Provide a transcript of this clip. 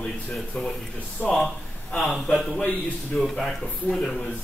To what you just saw, but the way you used to do it back before there was